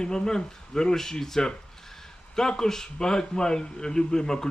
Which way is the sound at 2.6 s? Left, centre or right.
Centre.